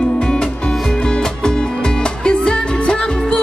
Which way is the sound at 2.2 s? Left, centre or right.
Left.